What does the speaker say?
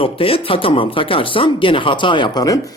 Noktaya takamam. Takarsam gene hata yaparım.